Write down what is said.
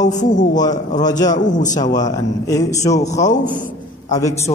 ورجاؤه سواء. E so khawf avek so